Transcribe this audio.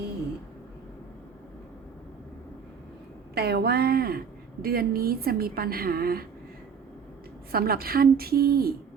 แต่ว่าเดือนนี้จะมีปัญหา สำหรับท่านที่